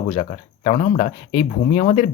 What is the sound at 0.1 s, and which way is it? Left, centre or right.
Speech, centre.